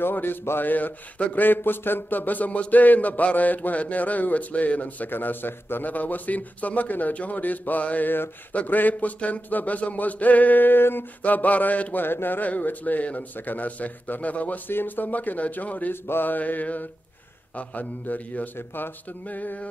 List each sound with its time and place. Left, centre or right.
0.0 s a man's voice: left
11.2 s a man's voice: left
12.0 s a man's voice: left
14.7 s a man's voice: left
15.9 s a man's voice: left